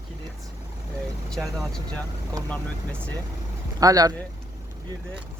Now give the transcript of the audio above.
Kilit, içeriden açınca kornanın ötmesi. Alarm. Bir de.